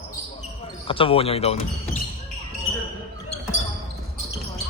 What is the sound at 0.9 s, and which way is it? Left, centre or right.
Speech, centre.